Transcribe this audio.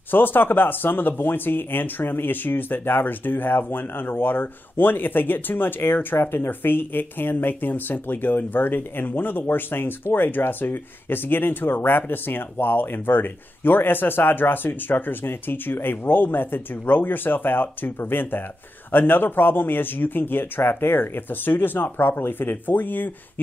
So let's talk about some of the buoyancy and trim issues that divers do have when underwater. One, if they get too much air trapped in their feet, it can make them simply go inverted. And one of the worst things for a drysuit is to get into a rapid ascent while inverted. Your SSI drysuit instructor is going to teach you a roll method to roll yourself out to prevent that. Another problem is you can get trapped air. If the suit is not properly fitted for you, you